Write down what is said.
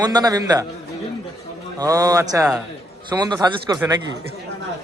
সুমনদা না ভীমদা? ও আচ্ছা, সুমনদা সাজেস্ট করছে নাকি?